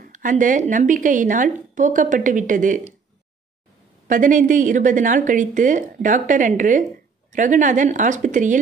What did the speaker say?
அந்த நம்பிக்கையினால் போக்கப்பட்டுவிட்டது. 15-20 நாள் கழித்து டாக்டர் அன்று ரகுநாதன் ஆஸ்பத்திரியில்.